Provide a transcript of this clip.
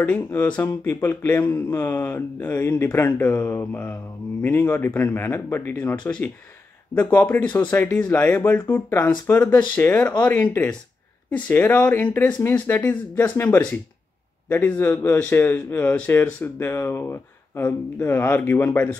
Wording, some people claim in different meaning or different manner, but it is not so. See, the cooperative society is liable to transfer the share or interest. Share or interest means that is just membership. That is shares are given by the.